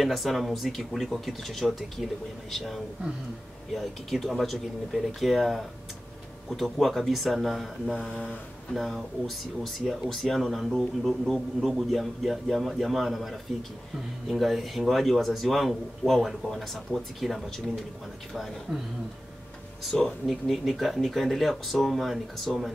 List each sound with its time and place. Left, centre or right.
0.0 s a man's voice: centre
8.1 s mantra: left
8.7 s a man's voice: centre
20.2 s a man's voice: centre